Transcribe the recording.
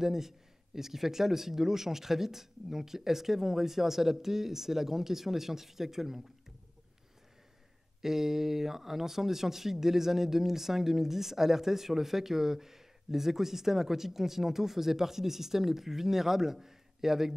D'années. Et ce qui fait que là, le cycle de l'eau change très vite. Donc, est-ce qu'elles vont réussir à s'adapter? C'est la grande question des scientifiques actuellement. Et un ensemble des scientifiques, dès les années 2005-2010, alertaient sur le fait que les écosystèmes aquatiques continentaux faisaient partie des systèmes les plus vulnérables et avec